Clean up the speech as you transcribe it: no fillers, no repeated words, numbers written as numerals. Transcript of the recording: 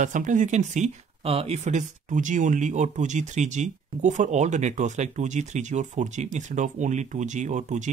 Sometimes you can see if it is 2G only or 2G, 3G, go for all the networks like 2G, 3G or 4G instead of only 2G or 2G.